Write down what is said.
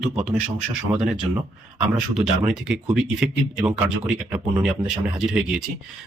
পতনের সমস্যা সমাধানের জন্য আমরা শুধু জার্মানি থেকে খুবই ইফেক্টিভ এবং কার্যকরী একটা পণ্য নিয়ে আপনাদের সামনে হাজির হয়ে গিয়েছি।